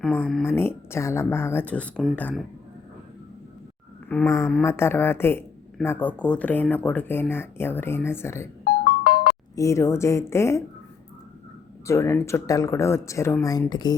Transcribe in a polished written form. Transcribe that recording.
మా అమ్మని చాలా బాగా చూసుకుంటాను. మా అమ్మ తర్వాతే నాకు కూతురైనా కొడుకైనా ఎవరైనా సరే. ఈరోజైతే చూడండి, చుట్టాలు కూడా వచ్చారు మా ఇంటికి.